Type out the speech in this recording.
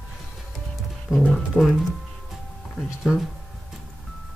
PowerPoint, ahí está.